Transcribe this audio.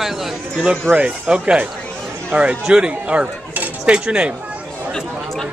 I look? You look great. Okay. All right, Judy, or state your name.